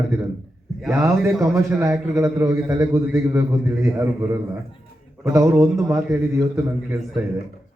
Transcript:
ಮಾಡ್ತೀರಂತ. ಯಾವುದೇ ಕಮರ್ಷಿಯಲ್ ಆಕ್ಟರ್ಗಳ ಹತ್ರ ಹೋಗಿ ತಲೆ ಕೂದಲು ತೆಗಿಬೇಕು ಅಂತೇಳಿ ಯಾರು ಬರಲ್ಲ. ಬಟ್ ಅವ್ರು ಒಂದು ಮಾತು ಹೇಳಿದ್ದು ಇವತ್ತು ನನ್ಗೆ ಕೇಳಿಸ್ತಾ ಇದೆ.